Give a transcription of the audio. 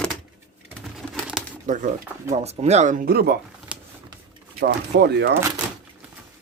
Tak jak Wam wspomniałem, gruba ta folia.